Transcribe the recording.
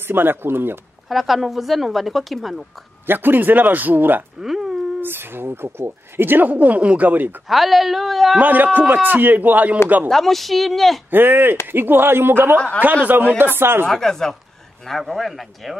Imana yakuntumyeho. Hari akantu uvuze numva niko k'impanuka. Yakurinze n'abajura. Koko igihe no kuguha umugabo rega. Haleluya. Imana irakubakiye, iguhaye umugabo. Ndamushimye. Iguhaye umugabo kandi uzaba umuntu udasanzwe. Uhagaze aho, ntabwo wenda ngewe.